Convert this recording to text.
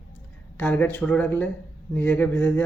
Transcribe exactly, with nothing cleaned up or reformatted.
Target ছোটো রাখলে নিজেকে বেঁধে দেওয়া।